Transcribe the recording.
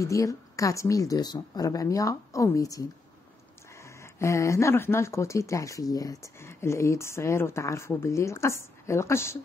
يدير 4200، 400 و 200. هنا رحنا ال côté تاع ال fillettes، العيد الصغير، وتعرفوا باللي القش.